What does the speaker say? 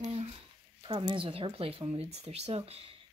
Now, problem is with her playful moods, they're so